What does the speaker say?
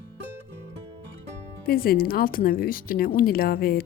Bezenin altına ve üstüne un ilave